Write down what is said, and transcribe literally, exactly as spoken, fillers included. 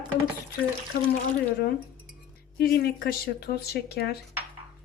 Ilık sütü kabıma alıyorum. Bir yemek kaşığı toz şeker.